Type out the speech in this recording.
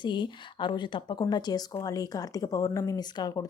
ఆ రోజు తప్పకుండా చేసుకోవాలి. కార్తీక పౌర్ణమి మిస్ కాకూడదు.